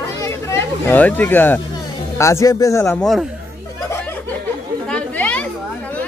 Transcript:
Ay, chica, así empieza el amor. Tal vez.